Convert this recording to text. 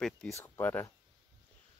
petisco para.